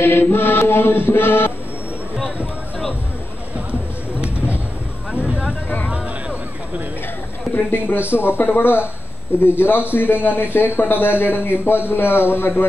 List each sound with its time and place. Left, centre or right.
0.0 s speech: left
5.1 s speech: right
7.5 s speech: left